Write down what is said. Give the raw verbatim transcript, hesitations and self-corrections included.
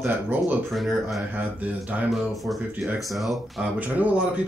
That Rolla printer, I had the Dymo four fifty X L, uh, which I know a lot of people